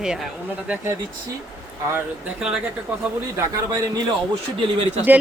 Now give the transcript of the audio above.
হ্যাঁ, ওনাটা দেখা দিচ্ছি। আর দেখানোর আগে একটা কথা বলি, ঢাকার বাইরে নিলে অবশ্যই ডেলিভারি চার্জ।